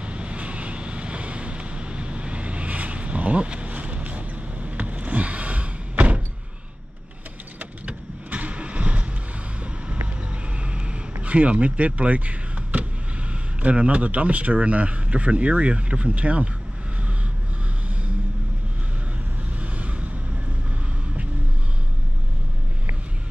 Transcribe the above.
Oh. Yeah, I met that bloke at another dumpster in a different area, different town.